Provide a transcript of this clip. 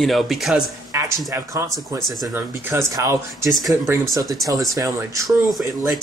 You know, because actions have consequences, and because Kyle just couldn't bring himself to tell his family the truth, it led